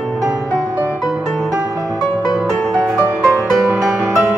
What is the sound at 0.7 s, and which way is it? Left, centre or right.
Music, right.